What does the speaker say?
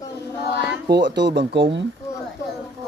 ពួកទូលបង្គំ។